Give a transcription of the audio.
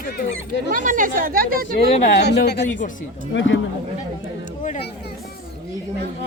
মামা নেশা যা যা। না, এমনি তো ই করছি।